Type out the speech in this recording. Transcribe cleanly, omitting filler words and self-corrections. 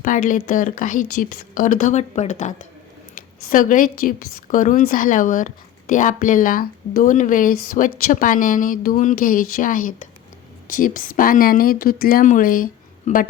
पाडले तर काही चिप्स अर्धवट पडतात. सगळे चिप्स करून झाल्यावर ते आपल्याला 2 वेळेस स्वच्छ पाण्याने धुवून घ्यायचे आहेत. चिप्स पाण्याने धुतल्यामुळे.